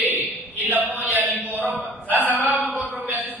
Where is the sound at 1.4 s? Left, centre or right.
Left.